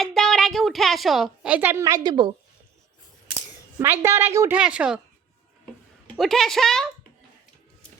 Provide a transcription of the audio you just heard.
দেওয়ার আগে উঠে আসো। এই যে আমি মাইর দেবো, মাইর দেওয়ার আগে উঠে আসো, উঠে আসো।